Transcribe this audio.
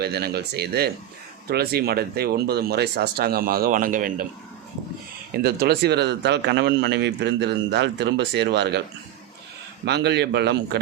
நிவேதனங்கள் செய்து துளசி மடத்தை 9 முறை சாஷ்டாங்கமாக வணங்க வேண்டும். இந்த துளசி விரதத்தால் கணவன் மனைவி பிரிந்திருந்தால் திரும்ப சேருவார்கள். மாங்கல்ய பலம்.